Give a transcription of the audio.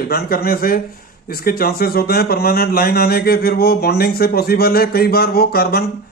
Bend करने से इसके चांसेस होते हैं परमानेंट लाइन आने के, फिर वो बॉन्डिंग से पॉसिबल है। कई बार वो कार्बन